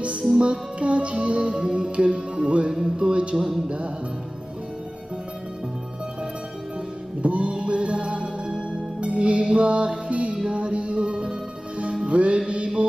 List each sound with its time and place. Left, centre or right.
0.4 s music: right
3.3 s music: centre
3.6 s music: right
7.2 s music: right